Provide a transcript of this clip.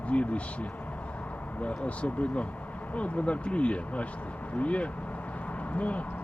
Удилище. Да, особливо, от вона клює, бачите, клює. Ну,